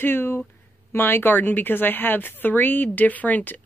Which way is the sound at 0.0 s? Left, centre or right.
Left.